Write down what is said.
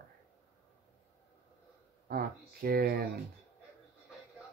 כן.